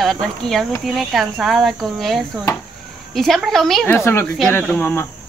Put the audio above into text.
La verdad es que ya me tiene cansada con eso. Y siempre es lo mismo. Eso es lo que quiere tu mamá.